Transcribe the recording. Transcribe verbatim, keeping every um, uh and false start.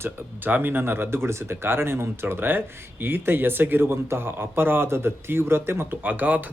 ಜಾಮೀನನ್ನು ರದ್ದುಗೊಳಿಸಿದ ಕಾರಣ ಏನು ಅಂತ ಹೇಳಿದ್ರೆ, ಈತ ಎಸಗಿರುವಂತಹ ಅಪರಾಧದ ತೀವ್ರತೆ ಮತ್ತು ಅಗಾಧ.